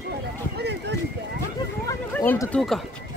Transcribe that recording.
ಒಂದು ತೂಕ.